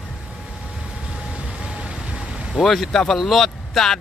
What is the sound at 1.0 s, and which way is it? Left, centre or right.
Vehicle, centre.